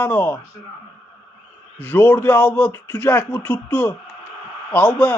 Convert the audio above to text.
Jordi Alba tutacak mı? Tuttu. Alba.